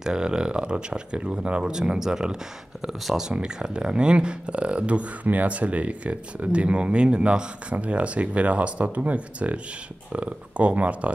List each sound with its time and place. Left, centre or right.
0.0 s speech: centre